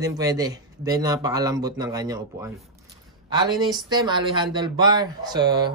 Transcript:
Pwede. Dahil napakalambot ng kanyang upuan. Alloy na yung stem, alloy handlebar. So,